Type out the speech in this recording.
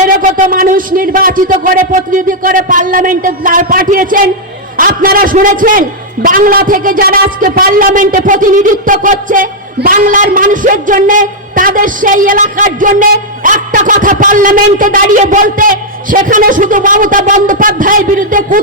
বহিরাগত মানুষ নির্বাচিত করে প্রতিনিধি করে পার্লামেন্টে পাঠিয়েছেন। আপনারা শুনেছেন, বাংলা থেকে যারা আজকে পার্লামেন্টে প্রতিনিধিত্ব করছে বাংলার মানুষের জন্য, তাদের সেই এলাকার জন্য একটা কথা পার্লামেন্টে দাঁড়িয়ে বলতে, সেখানে শুধু মমতা বন্দ্যোপাধ্যায়ের বিরুদ্ধে।